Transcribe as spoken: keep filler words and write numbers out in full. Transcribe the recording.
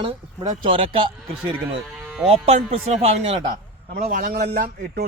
ഇവിടെ ചൊരക്ക കൃഷി ചെയ്തിരിക്കുന്നത്. Open prison farming ആണ് കേട്ടാ. നമ്മൾ വളങ്ങളെല്ലാം ഇട്ട്.